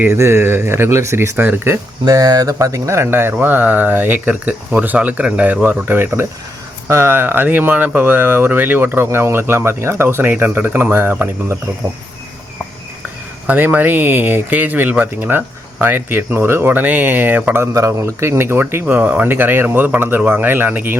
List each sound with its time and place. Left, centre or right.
0.0 s speech: right
1.4 s speech: right
1.7 s speech: right
13.5 s speech: right
17.7 s speech: right